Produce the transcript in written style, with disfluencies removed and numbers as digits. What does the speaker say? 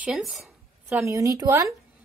From Unit 1.